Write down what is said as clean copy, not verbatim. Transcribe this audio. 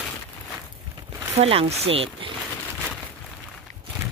ฝรั่งเศส